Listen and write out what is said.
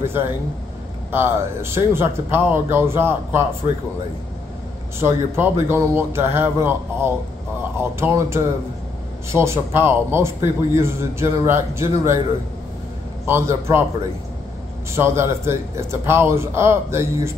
Everything, it seems like the power goes out quite frequently. So you're probably going to want to have an alternative source of power. Most people use a generator on their property so that if the power's up, they use